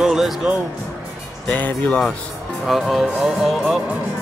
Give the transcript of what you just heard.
Let's go. Damn, you lost. Uh-oh, oh, oh, oh, oh.